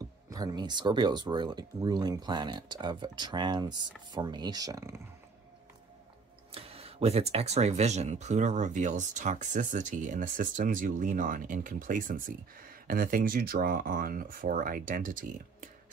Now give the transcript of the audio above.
Pardon me, Scorpio's ruling planet of transformation. With its X-ray vision, Pluto reveals toxicity in the systems you lean on in complacency and the things you draw on for identity.